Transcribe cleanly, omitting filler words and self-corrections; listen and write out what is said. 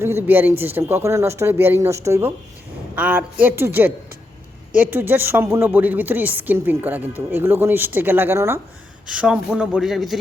কিন্তু bearing system, কখনো নষ্ট হলে বিয়ারিং নষ্ট হইব। আর A to Z সম্পূর্ণ বডির ভিতরে স্ক্রিন প্রিন্ট করা, কিন্তু এগুলো কোনো স্টিকার লাগানো না, সম্পূর্ণ বডিটার ভিতরে।